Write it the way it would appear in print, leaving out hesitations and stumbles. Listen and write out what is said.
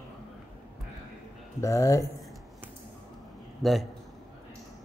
Đấy. Đây.